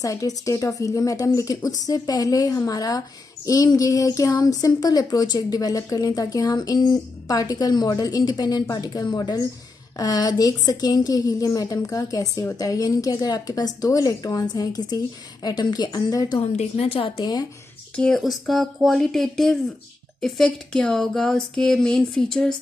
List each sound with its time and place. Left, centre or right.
0.0 s a woman's voice: left
17.9 s speech: centre